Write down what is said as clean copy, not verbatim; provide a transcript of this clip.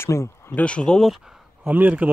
3500 доллар. Америкада.